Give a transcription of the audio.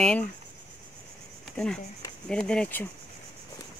Ito na. Dire-diretso.